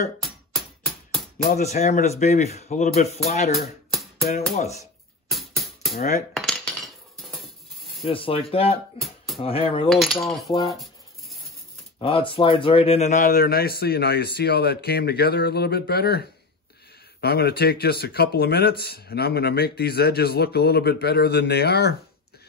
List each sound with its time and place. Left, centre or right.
0.2 s music: centre
1.5 s a man's voice: left
3.9 s music: centre
4.6 s a man's voice: left
5.3 s music: centre
6.3 s cutlery: centre
7.8 s a sound: centre
8.1 s a man's voice: left
8.9 s music: centre
9.4 s a man's voice: left
9.8 s cutlery: centre
10.5 s speech: centre
10.8 s a sound: centre
12.0 s speech: left